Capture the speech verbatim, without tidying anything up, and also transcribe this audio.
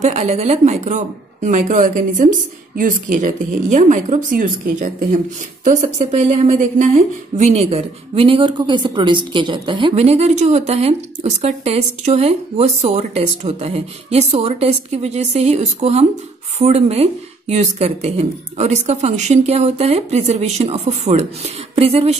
पे अलग अलग micro micro organisms use किए जाते हैं या माइक्रोब्स यूज किए जाते हैं। तो सबसे पहले हमें देखना है विनेगर। विनेगर को कैसे प्रोड्यूस किया जाता है। विनेगर जो होता है उसका टेस्ट जो है वो सोर टेस्ट होता है। ये सोर टेस्ट की वजह से ही उसको हम फूड में यूज करते हैं। और इसका फंक्शन क्या होता है, preservation of a food. Preservation.